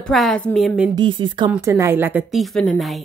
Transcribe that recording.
Surprise me and Mendeecees come tonight like a thief in the night.